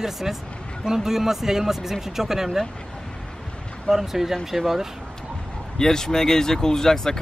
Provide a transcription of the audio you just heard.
Bunun duyulması, yayılması bizim için çok önemli. Var mı söyleyeceğim bir şey Bahadır? Yarışmaya gelecek olacaksa.